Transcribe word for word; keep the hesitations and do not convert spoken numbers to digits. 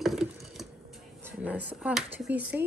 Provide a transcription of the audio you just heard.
Turn this off to be safe.